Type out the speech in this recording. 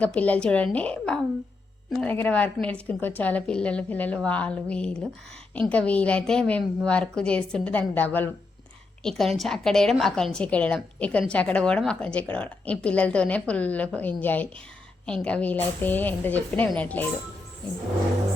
ఇంకా పిల్లలు చూడండి, నా దగ్గర వర్క్ నేర్చుకుని వచ్చే పిల్లలు వాళ్ళు వీళ్ళు. ఇంకా వీలైతే మేము వర్క్ చేస్తుంటే దానికి డబల్, ఇక్కడ నుంచి అక్కడ వేయడం, అక్కడ నుంచి ఇక్కడ వేయడం, ఇక్కడ నుంచి అక్కడ పోవడం, అక్కడ నుంచి ఇక్కడ పోవడం. ఈ పిల్లలతోనే ఫుల్ ఎంజాయ్. ఇంకా వీలైతే ఎంత చెప్పినా వినట్లేదు.